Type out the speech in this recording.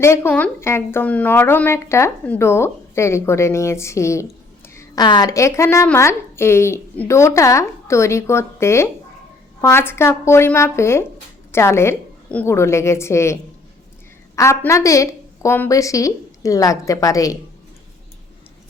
দেখুন, একদম নরম একটা do ready করে নিয়েছি। আর এখানে আমার এই ডোটা তৈরি করতে 5 কাপ পরিমাপে চালের গুঁড়ো লেগেছে। আপনাদের কম বেশি লাগতে পারে।